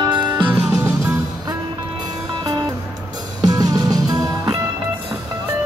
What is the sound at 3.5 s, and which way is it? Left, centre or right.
Music, right.